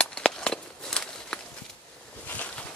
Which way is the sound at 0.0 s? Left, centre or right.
Centre.